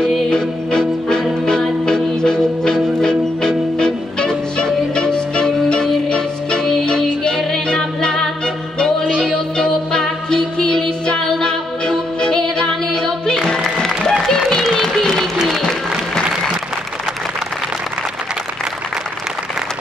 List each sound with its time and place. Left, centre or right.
0.3 s music: left
7.7 s music: centre
9.0 s music: right
9.9 s music: left
12.2 s music: left
14.3 s a sound: centre